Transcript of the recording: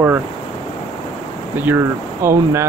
Your own